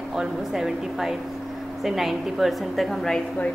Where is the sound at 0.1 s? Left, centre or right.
Centre.